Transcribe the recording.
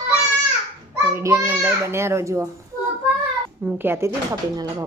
તો વિડીયોની અંદર બન્યા રહેજો. હું કહેતી હતી ને કે પિનલ.